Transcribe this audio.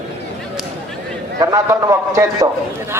కర్ణాటక ఒక చేతితో.